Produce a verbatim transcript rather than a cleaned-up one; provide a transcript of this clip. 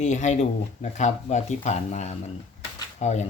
ให้ดูนะครับว่าที่ผ่านมามันเข้าอย่าง